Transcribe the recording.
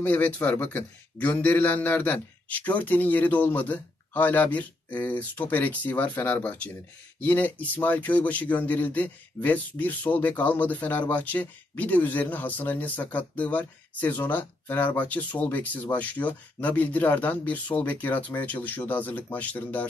Evet var. Bakın gönderilenlerden Şkörte'nin yeri de olmadı. Hala bir stoper eksiği var Fenerbahçe'nin. Yine İsmail Köybaşı gönderildi ve bir sol bek almadı Fenerbahçe. Bir de üzerine Hasan Ali'nin sakatlığı var. Sezona Fenerbahçe sol beksiz başlıyor. Nabil Dirar'dan bir sol bek yaratmaya çalışıyordu hazırlık maçlarında.